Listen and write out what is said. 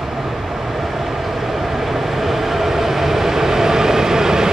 (no speech)